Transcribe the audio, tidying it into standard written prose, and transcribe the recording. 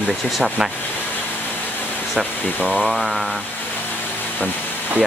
Về chiếc sập này, sập thì có phần.